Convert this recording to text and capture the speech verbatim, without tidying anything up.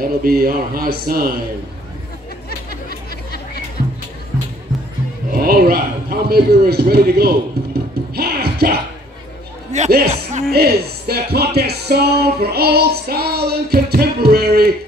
That'll be our high sign. All right, Poundmaker is ready to go. Ha! Ha! This is the contest song for all style and contemporary.